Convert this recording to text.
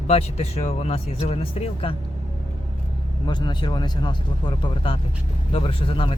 Бачите, що у нас є зелена стрілка. Можна на червоний сигнал світлофору повертати. Добре, що за нами.